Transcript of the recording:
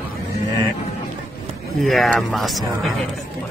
ね。いやー、まあそうね。